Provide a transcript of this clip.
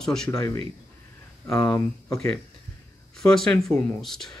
Or should I wait? Okay, first and foremost,